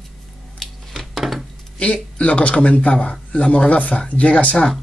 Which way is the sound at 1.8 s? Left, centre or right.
Left.